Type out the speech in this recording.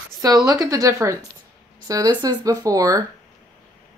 So look at the difference. So this is before.